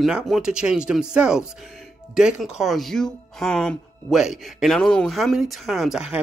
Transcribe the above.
Not want to change themselves, they can cause you harm way. And I don't know how many times I have